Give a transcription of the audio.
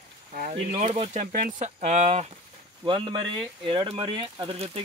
ಇಲ್ಲಿ ನೋಡ್ಬೋದು ಚಾಂಪಿಯನ್ಸ್, ಒಂದ್ ಮರಿ, ಎರಡು ಮರಿ, ಅದ್ರ ಜೊತೆಗೆ.